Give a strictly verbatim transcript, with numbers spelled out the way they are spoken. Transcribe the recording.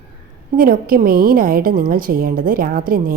ഇതിനൊക്കെ മെയിനായിട്ട് നിങ്ങൾ ചെയ്യേണ്ടത് രാത്രി.